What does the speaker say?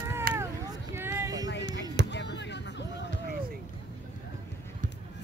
Like, I can never finish my homework.